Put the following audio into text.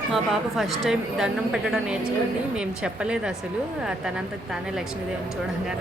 మా పాప first time దండం పెట్టడం నేర్చుకుంది. మేము చెప్పలేదు అసలు, తనంతకు తానే లక్ష్మీదేవిని చూడంగానే.